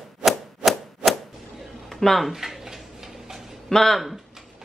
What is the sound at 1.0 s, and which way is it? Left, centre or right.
Whip, right.